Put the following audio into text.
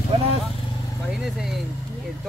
Buenas. Imagínense en